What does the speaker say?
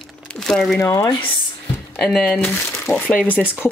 Very nice. And then what flavour is this?